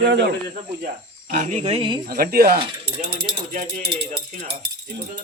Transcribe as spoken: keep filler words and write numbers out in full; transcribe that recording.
पूजा. केली काही. घंटी हा. पूजा म्हणजे पूजाची दक्षिणा.